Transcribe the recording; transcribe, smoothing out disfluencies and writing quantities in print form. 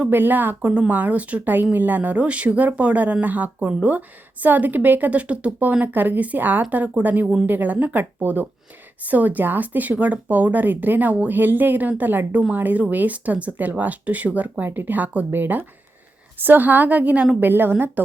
ಬೆಲ್ಲ ಹಾಕ್ಕೊಂಡು ಮಾಡುವಷ್ಟು ಟೈಮ್ ಇಲ್ಲ ಅನ್ನೋರು ಶುಗರ್ ಪೌಡರನ್ನು ಹಾಕ್ಕೊಂಡು, ಸೊ ಅದಕ್ಕೆ ಬೇಕಾದಷ್ಟು ತುಪ್ಪವನ್ನು ಕರಗಿಸಿ ಆ ಥರ ಕೂಡ ನೀವು ಉಂಡೆಗಳನ್ನು ಕಟ್ಬೋದು. ಸೊ ಜಾಸ್ತಿ ಶುಗರ್ ಪೌಡರ್ ಇದ್ದರೆ ನಾವು ಹೆಲ್ದಿಯಾಗಿರುವಂಥ ಲಡ್ಡು ಮಾಡಿದರೂ ವೇಸ್ಟ್ ಅನಿಸುತ್ತೆ ಅಲ್ವಾ, ಅಷ್ಟು ಶುಗರ್ ಕ್ವಾಂಟಿಟಿ ಹಾಕೋದು ಬೇಡ. ಸೊ ಹಾಗಾಗಿ ನಾನು ಬೆಲ್ಲವನ್ನು.